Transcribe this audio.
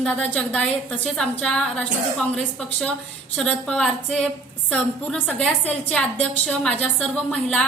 दादा जगदाळे, तसेच आमच्या राष्ट्रवादी काँग्रेस पक्ष शरद पवारचे संपूर्ण सगळ्या सेलचे अध्यक्ष, माझ्या सर्व महिला.